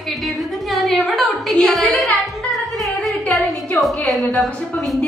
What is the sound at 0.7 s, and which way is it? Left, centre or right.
A woman's voice, centre.